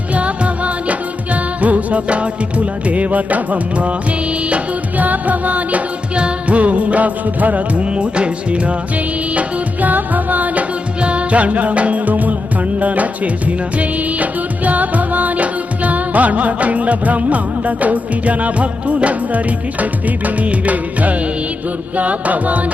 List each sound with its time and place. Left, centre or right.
0.1 s music: right
7.9 s music: right
9.3 s music: right